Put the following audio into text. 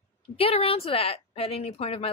get around to that at any point of my